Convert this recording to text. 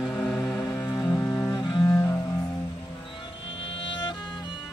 (no speech)